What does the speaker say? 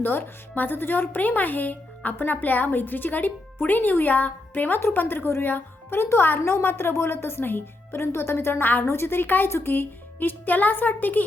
माझं तुझ्यावर प्रेम आहे, आपण आपल्या मैत्रीची गाडी पुढे नेऊया, प्रेमात रूपांतर करूया. परंतु अर्णव मात्र बोलतच नाही. परंतु आता मित्रांनो, अर्णवची तरी काय चुकी? त्याला असं वाटते की